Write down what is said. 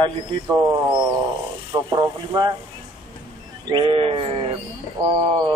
Λυθεί το πρόβλημα. Ο